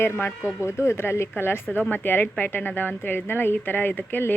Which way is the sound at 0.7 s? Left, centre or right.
Left.